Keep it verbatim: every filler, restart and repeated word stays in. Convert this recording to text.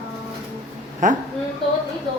Ha? Hmm, tuot ito.